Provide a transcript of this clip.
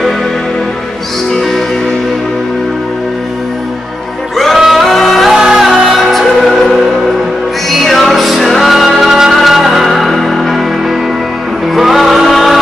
Run to the ocean. Run.